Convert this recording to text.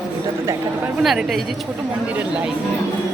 এটা তো দেখাতে পারবো না। আর এটা এই যে ছোট মন্দিরের লাইন।